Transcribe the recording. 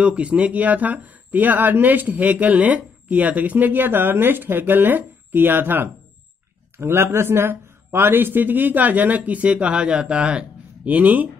किसने किया था? तो यह अर्नेस्ट हेकेल ने किया था। किसने किया था? अर्नेस्ट हेकेल ने किया था। अगला प्रश्न है, पारिस्थितिकी का जनक किसे कहा जाता है? यानी